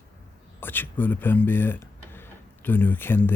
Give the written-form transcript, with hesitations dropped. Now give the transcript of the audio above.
Açık böyle pembeye dönüyor kendi.